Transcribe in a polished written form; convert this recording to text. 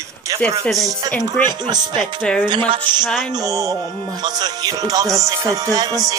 Deference and great respect, very much my norm. Plus a hint of sycophancy.